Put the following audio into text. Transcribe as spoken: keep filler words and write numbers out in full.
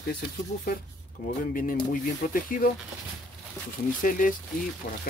Que es el subwoofer. Como ven, viene muy bien protegido, sus uniceles, y por acá.